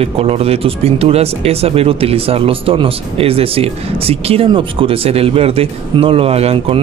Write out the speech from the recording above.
El color de tus pinturas es saber utilizar los tonos, es decir, si quieren oscurecer el verde, no lo hagan con